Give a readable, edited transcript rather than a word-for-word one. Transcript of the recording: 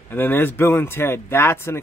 And then there's Bill and Ted. That's an